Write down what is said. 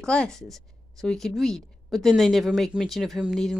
Glasses so he could read. But then they never make mention of him needing.